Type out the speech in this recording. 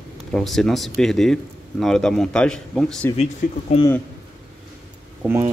Para você não se perder na hora da montagem. Bom que esse vídeo fica como